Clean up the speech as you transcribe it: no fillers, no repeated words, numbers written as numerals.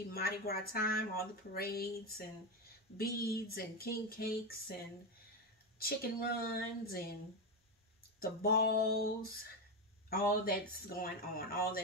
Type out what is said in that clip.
Mardi Gras time, all the parades and beads and king cakes and chicken runs and the balls, all that's going on, all that.